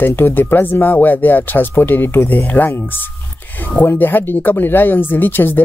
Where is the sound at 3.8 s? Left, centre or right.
Left.